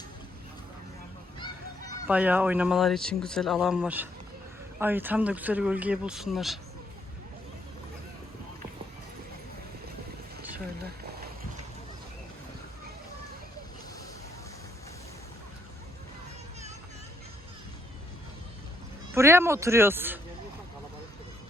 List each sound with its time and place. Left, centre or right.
2.0 s speech: centre
19.1 s speech: centre